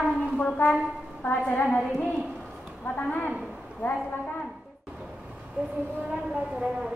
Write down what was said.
Menyimpulkan pelajaran hari ini. Angkat tangan. Ya, silakan. Kesimpulan pelajaran hari